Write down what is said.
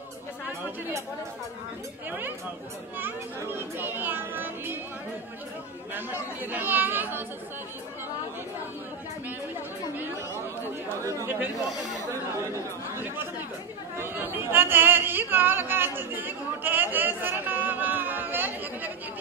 तेरी कोल कच्च दी गूठे ते सरनामा वे।